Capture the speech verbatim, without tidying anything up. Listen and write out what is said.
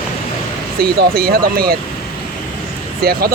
สี่ต่อสี่ฮะต่อเมตร เสียเขา